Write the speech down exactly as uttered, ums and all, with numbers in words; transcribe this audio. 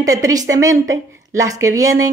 Tristemente, las que vienen.